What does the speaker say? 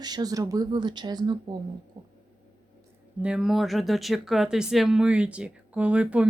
Що зробив величезну помилку. Не можу дочекатися миті, коли.